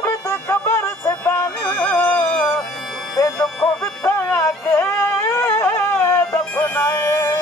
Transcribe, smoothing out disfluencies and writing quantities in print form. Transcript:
قبرستان تي دک وٿيا کي دفنائي.